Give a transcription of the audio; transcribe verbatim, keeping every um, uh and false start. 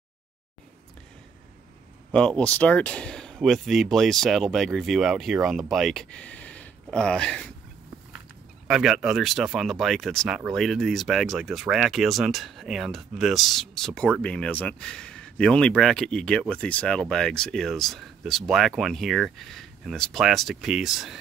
Well, we'll start with the Blaze saddlebag review out here on the bike. Uh, I've got other stuff on the bike that's not related to these bags, like this rack isn't, and this support beam isn't. The only bracket you get with these saddlebags is this black one here and this plastic piece.